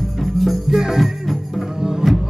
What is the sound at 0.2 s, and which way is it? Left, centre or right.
Music, centre.